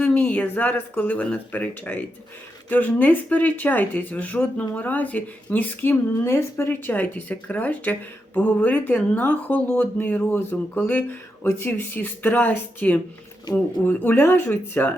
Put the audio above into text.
Розуміє зараз, коли вона сперечається. Тож не сперечайтесь в жодному разі, ні з ким не сперечайтеся. Краще поговорити на холодний розум, коли оці всі страсті уляжуться.